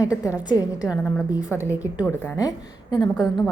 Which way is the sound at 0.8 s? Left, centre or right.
Centre.